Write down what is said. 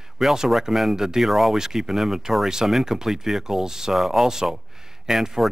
We also recommend the dealer always keep in inventory some incomplete vehicles also. And for